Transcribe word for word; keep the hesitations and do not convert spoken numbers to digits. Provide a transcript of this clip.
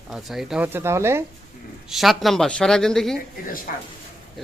আচ্ছা, এটা হচ্ছে তাহলে সাত নাম্বার। সরাই দেন দেখি। এটা সাত।